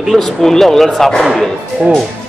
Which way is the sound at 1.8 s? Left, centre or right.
Centre.